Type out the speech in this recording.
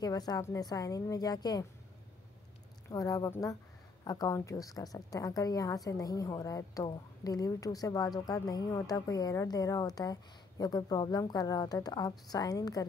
बस आपने sign in में जाके और आप अपना अकाउंट चूज़ कर सकते हैं। अगर यहाँ से नहीं हो रहा है तो डिलीवरी टू से बाज़ औक़ात नहीं होता, कोई एरर दे रहा होता है या कोई प्रॉब्लम कर रहा होता है, तो आप साइन इन कर।